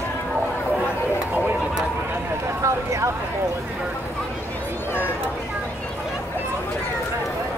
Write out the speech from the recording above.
Oh, wait a minute, that has probably the alcohol in it.